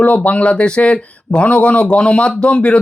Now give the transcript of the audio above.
বাংলাদেশের ঘন ঘন গণমাধ্যম বিরোধী।